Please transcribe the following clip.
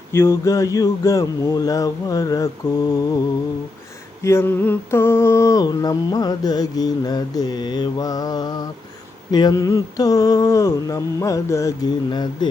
యుగ యుగముల వరకు. ఎంతో నమ్మదగిన దేవా, ఎంతో నమ్మదగిన.